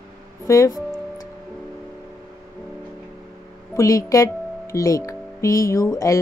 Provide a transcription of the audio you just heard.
Fifth, Pulicat Lake, Pulicat.